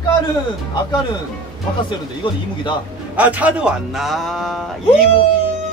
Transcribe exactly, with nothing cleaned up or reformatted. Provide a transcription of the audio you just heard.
아까는 아까는 바카스였는데 이건 이무기다. 아, 차드 왔나? 이무기.